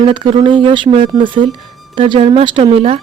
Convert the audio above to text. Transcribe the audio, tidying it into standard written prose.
मेहनत करूनही यश मिळत नसेल तर जन्माष्टमीला.